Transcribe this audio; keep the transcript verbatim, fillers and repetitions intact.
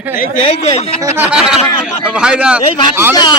এই যে, এই যে। ভাইরা, এই আমি।